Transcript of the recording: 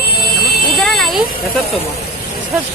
इधर नहीं.